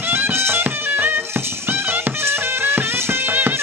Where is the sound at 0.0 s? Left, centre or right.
Right.